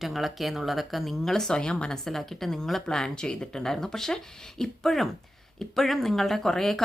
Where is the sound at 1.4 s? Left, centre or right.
Centre.